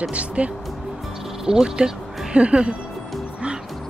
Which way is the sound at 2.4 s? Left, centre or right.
Right.